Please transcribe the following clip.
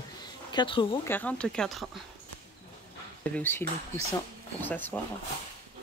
4,44 €. Vous avez aussi le coussin pour s'asseoir.